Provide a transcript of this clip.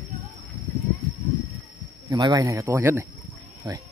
Cái máy bay này là to nhất này. Đây.